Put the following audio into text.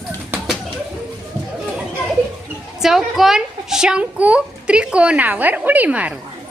चौकोन, शंकू, त्रिकोणावर उडी मारू.